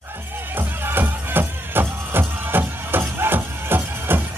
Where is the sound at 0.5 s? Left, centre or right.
Right.